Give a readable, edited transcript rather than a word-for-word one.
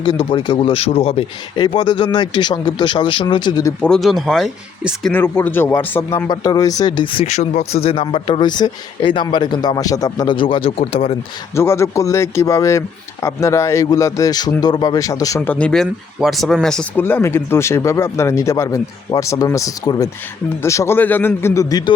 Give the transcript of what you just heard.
কিন্তু পরীক্ষাগুলো শুরু হবে। এই পদের জন্য একটি সংক্ষিপ্ত সাজেশন রয়েছে। যদি প্রয়োজন হয়, স্ক্রিনের উপর যে হোয়াটসঅ্যাপ নাম্বারটা রয়েছে, ডিসক্রিপশন বক্সে যে নাম্বারটা রয়েছে, এই নাম্বারে কিন্তু আমার সাথে আপনারা যোগাযোগ করতে পারেন। যোগাযোগ করলে কিভাবে আপনারা এইগুলাতে সুন্দরভাবে সাজেশনটা নেবেন, হোয়াটসঅ্যাপে মেসেজ করলে আমি কিন্তু সেইভাবে আপনারা নিতে পারবেন। হোয়াটসঅ্যাপে মেসেজ করবেন। সকলে জানেন কিন্তু দ্বিতীয়।